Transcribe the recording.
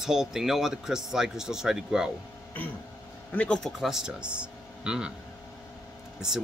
Whole thing, no other side crystals try to grow. Let me go for clusters. Let's see.